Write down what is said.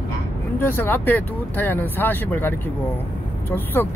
운전석 앞에 두 타이어는 40을 가리키고 조수석.